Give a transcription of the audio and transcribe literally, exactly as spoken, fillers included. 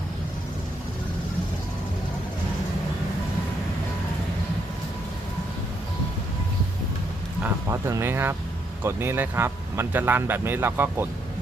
อ่ะพอถึงนี้ครับ กดนี้เลยครับ มันจะรันแบบนี้เราก็กด